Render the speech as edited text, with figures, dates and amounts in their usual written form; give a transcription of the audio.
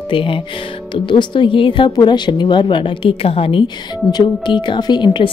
हैं। तो दोस्तों ये था पूरा शनिवार वाड़ा की कहानी, जो कि काफ़ी इंटरेस्टिंग।